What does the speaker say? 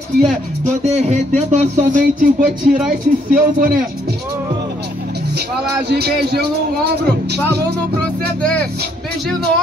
Que é? Tô derretendo a sua mente, vou tirar esse seu boné. Falar de beijinho no ombro, falou no proceder. Beijinho no